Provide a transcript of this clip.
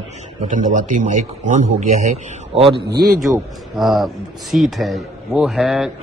Button दबाते ही mic on हो गया है। और ये जो सीट है वो है।